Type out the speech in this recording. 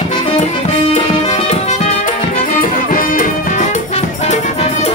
(no speech)